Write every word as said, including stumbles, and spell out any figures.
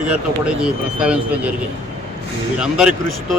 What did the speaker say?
గారితో కూడా ఇది ప్రస్తావించడం జరిగింది. వీరందరి కృషితో.